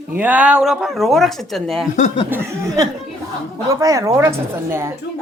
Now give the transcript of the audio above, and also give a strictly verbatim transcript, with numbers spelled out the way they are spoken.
이야, 우리 오빠 롤렉스 썼네. 우리 오빠야 롤렉스 썼네.